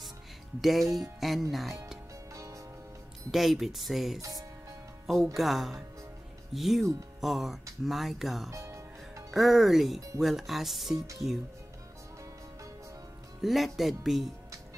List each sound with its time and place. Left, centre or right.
0.6 s speech: centre
2.3 s music: right
3.3 s speech: centre
8.5 s music: right
9.3 s speech: centre
13.4 s speech: centre